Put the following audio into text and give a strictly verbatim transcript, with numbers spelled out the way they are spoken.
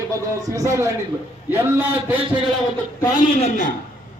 ಇರ್ಬೋದು, ಸ್ವಿಟ್ಜರ್ಲ್ಯಾಂಡ್ ಇರ್ಬೋದು, ಎಲ್ಲಾ ದೇಶಗಳ ಒಂದು ಕಾನೂನನ್ನ.